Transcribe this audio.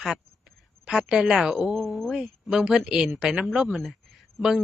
พัด พัดได้แล้ว โอ้ย เบิ่งเพิ่นเอนไปนำลมหั้นน่ะ เบิ่ง